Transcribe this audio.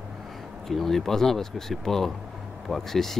Qui n'en est pas un parce que c'est pas accessible.